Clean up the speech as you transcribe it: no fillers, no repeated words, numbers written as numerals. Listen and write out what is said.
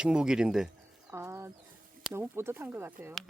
식목일인데. 아, 너무 뿌듯한 것 같아요.